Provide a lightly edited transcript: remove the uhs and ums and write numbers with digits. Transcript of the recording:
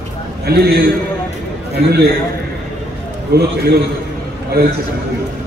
తల్లి లేదు, తండ్రి లేడు, ఎవరో తెలియదు, ఆదరించే తండ్రి.